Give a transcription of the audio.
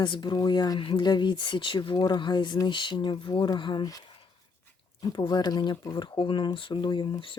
Зброя для відсічі ворога і знищення ворога, повернення по Верховному суду йому.